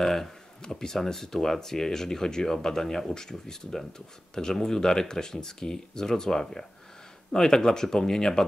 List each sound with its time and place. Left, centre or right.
0.0 s speech: centre